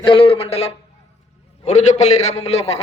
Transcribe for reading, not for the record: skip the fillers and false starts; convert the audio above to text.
గిద్దలూరు మండలం బురుజుపల్లి గ్రామంలో.